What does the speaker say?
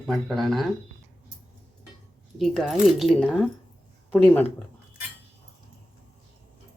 ಮಾಡ್ಕೊಳ್ಳೋಣ. ಈಗ ಇಡ್ಲಿನ ಪುಡಿ ಮಾಡ್ಕೊಳ್ಳೋಣ.